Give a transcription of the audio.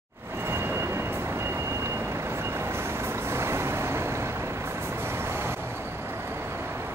(no speech)